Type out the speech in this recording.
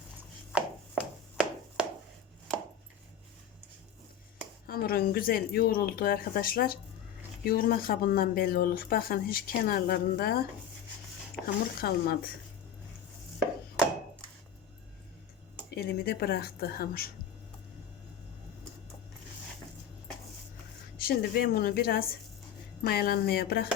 Hamurun güzel yoğruldu arkadaşlar. Yoğurma kabından belli olur. Bakın hiç kenarlarında hamur kalmadı. Elimi de bıraktı hamur. Şimdi ben bunu biraz mayalanmaya bırakacağım.